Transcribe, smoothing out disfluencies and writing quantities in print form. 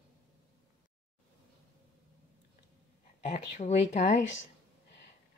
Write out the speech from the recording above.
Actually, guys,